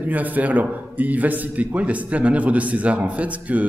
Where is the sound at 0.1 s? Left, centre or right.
Right.